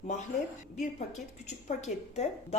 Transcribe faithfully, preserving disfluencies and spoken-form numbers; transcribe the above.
Mahlep, bir paket küçük pakette.